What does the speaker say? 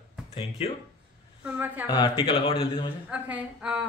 Thank you. टीका लगाओ जल्दी से मुझे। Okay.